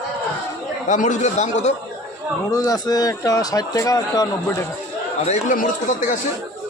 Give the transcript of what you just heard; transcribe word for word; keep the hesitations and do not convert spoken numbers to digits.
তা মরিচগুলোর দাম কত? মরুজ আছে একটা ষাট টাকা, একটা নব্বই টাকা। আর এগুলো মরিচ কোথা থেকে আসে?